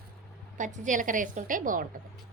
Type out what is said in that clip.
పచ్చి జీలకర్ర వేసుకుంటే బాగుంటుంది.